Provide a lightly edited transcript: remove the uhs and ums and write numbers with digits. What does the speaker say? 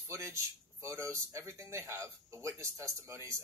Footage, photos, everything they have, the witness testimonies.